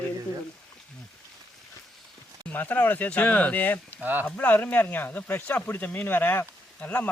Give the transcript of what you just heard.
மசாலாவோட சேர்த்து சாப்பிடும்போது அவ்வளோ அருமையாக இருக்குங்க. அதுவும் ஃப்ரெஷ்ஷாக பிடிச்ச மீன் வேற நல்லா.